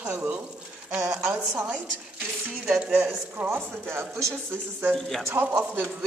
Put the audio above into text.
Hole. Outside, you see that there is grass, that there are bushes. This is the top of the